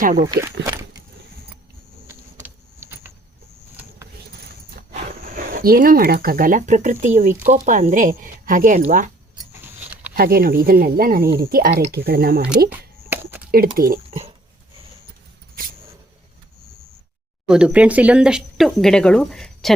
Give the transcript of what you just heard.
ಆಗೋಕೆ. ಏನೂ ಮಾಡೋಕ್ಕಾಗಲ್ಲ, ಪ್ರಕೃತಿಯ ವಿಕೋಪ ಅಂದರೆ ಹಾಗೆ ಅಲ್ವಾ? ಹಾಗೆ ನೋಡಿ, ಇದನ್ನೆಲ್ಲ ನಾನು ಈ ರೀತಿ ಆರೈಕೆಗಳನ್ನು ಮಾಡಿ ಇಡ್ತೀನಿ. ಹೌದು ಫ್ರೆಂಡ್ಸ್, ಇಲ್ಲೊಂದಷ್ಟು ಗಿಡಗಳು.